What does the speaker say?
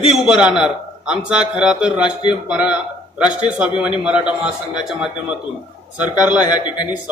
कधी उभं राहणार? आमचा खरा तर राष्ट्रीय स्वाभिमानी मराठा महासंघाच्या माध्यमातून सरकारला ह्या ठिकाणी.